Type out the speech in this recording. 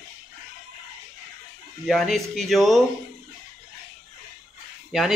यानी इसकी जो यानी।